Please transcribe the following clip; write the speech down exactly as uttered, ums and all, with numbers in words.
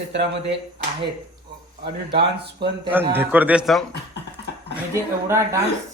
क्षेत्रामध्ये आहेत आणि डान्स पण त्यांना ढेकर देश. म्हणजे एवढा डान्स.